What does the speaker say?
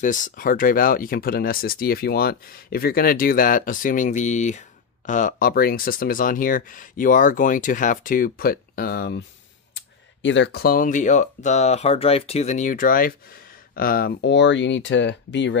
This hard drive out. You can put an SSD if you want. If you're going to do that, assuming the operating system is on here, you are going to have to put either clone the hard drive to the new drive, or you need to be ready.